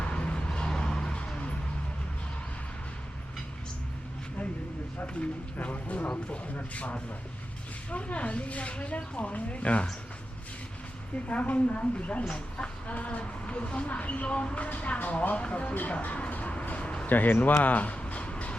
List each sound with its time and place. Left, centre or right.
0.0 s vehicle: left
5.5 s speech: left
11.3 s speech: left
12.9 s speech: left
15.4 s speech: left
15.6 s speech: left
15.9 s speech: left
16.3 s a sound: left
17.1 s speech: left